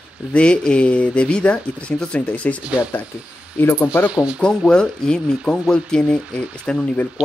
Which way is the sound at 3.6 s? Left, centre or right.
Left.